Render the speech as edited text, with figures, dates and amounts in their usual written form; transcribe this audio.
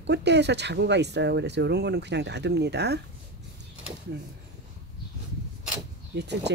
꽃대에서 자구가 있어요. 그래서 이런 거는 그냥 놔둡니다. 리틀.